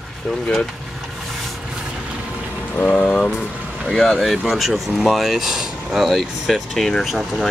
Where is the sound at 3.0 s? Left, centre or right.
Centre.